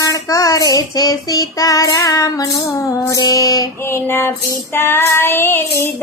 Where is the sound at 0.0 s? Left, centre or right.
Left.